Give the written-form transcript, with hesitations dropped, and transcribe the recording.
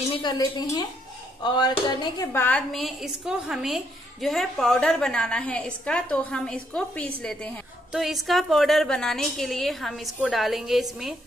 में कर लेते हैं और करने के बाद में इसको हमें जो है पाउडर बनाना है इसका, तो हम इसको पीस लेते हैं। तो इसका पाउडर बनाने के लिए हम इसको डालेंगे इसमें।